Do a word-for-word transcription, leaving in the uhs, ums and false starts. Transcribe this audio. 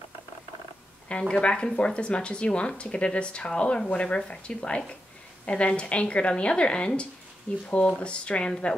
And go back and forth as much as you want to get it as tall or whatever effect you'd like. And then to anchor it on the other end, you pull the strand that